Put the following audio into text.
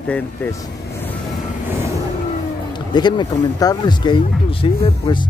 Déjenme comentarles que inclusive pues